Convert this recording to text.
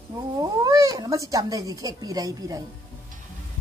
โอ้ย แล้วมันสิจำได้สิเค้กปีใดปีใด